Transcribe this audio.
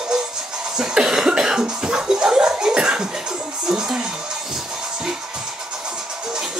No tak.